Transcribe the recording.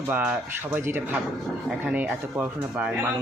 বা সবাই যেটা ভাবে এখানে এত পড়াশোনা বা মানুষ।